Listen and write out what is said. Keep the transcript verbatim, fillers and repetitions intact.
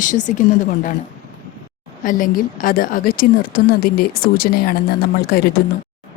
വിശ്വസിക്കുന്നത് കൊണ്ടാണ്. അല്ലെങ്കിൽ അത് അകറ്റി നിർത്തുന്നതിന്റെ സൂചനയാണെന്ന് നമ്മൾ കരുതുന്നു.